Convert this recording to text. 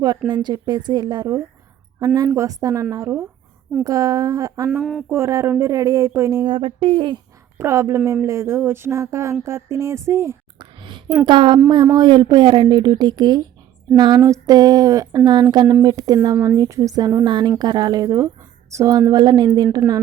పడుతుందని చెప్పేసి వెళ్ళారు. అన్నానికి వస్తానన్నారు. ఇంకా అన్నం కూర రెండు రెడీ అయిపోయినాయి కాబట్టి ప్రాబ్లం ఏం లేదు. వచ్చినాక ఇంకా తినేసి ఇంకా అమ్మ ఏమో వెళ్ళిపోయారండి డ్యూటీకి. నాన్న వస్తే నాన్నకి అన్నం పెట్టి తిందామని చూశాను, నాన్న ఇంకా రాలేదు. సో అందువల్ల నేను తింటున్నాను.